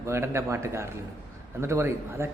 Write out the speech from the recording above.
വേടന്റെ പാട്ട് കാറിലിടും. എന്നിട്ട് പറയും അതൊക്കെ.